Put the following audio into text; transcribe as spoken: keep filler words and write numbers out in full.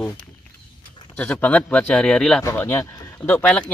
Cocok banget buat sehari-hari lah pokoknya. Untuk peleknya.